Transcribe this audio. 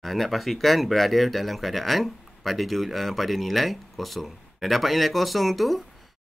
Nak pastikan berada dalam keadaan pada nilai kosong. Nak dapat nilai kosong tu,